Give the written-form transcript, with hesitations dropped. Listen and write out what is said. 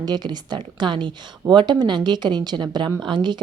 అంగీకరిస్తాడు. కానీ ఓటమిని అంగీకరించిన.